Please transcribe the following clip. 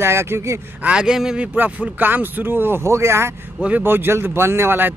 जाएगा, क्योंकि आगे में भी पूरा फुल काम शुरू हो गया है, वो भी बहुत जल्द बनने वाला है।